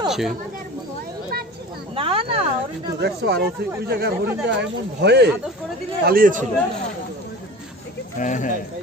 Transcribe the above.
না না, কিন্তু দেখছো, আর ওই জায়গার হরিণরা এমন ভয়ে পালিয়েছিল। হ্যাঁ হ্যাঁ।